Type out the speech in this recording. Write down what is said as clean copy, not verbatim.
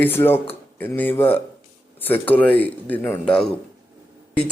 Face lock എന്നിവ സെക്യൂറായി ഇതിനുണ്ടാകും.